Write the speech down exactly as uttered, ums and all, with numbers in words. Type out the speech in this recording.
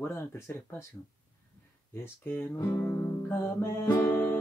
Guardan el tercer espacio. Es que nunca me.